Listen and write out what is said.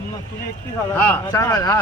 तुम्ही 31,000. हा, सांगा हा.